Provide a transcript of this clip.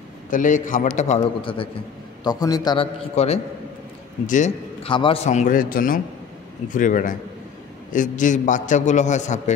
তাহলে এই খাবারটা পাবে কোথা থেকে? তখনই তারা কী করে যে খাবার সংগ্রহের জন্য ঘুরে বেড়ায়। এর যে বাচ্চাগুলো হয় সাপের।